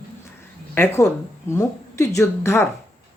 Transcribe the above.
এখন মুক্তিযোদ্ধার